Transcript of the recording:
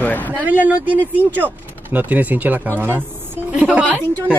La vela no tiene cincho. No tiene cincho la cabrona. Cincho.